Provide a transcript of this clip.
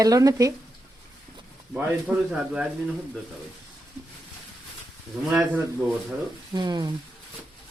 Hello નથી. બાઈ થોડું સાદું, આદમીને શું દતા હોય. જમણા હાથે જ બહુ થયો.